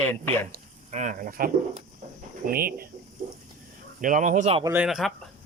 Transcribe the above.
เปลี่ยนนะครับ ตรงนี้ เดี๋ยวเรามาทดสอบกันเลยนะครับ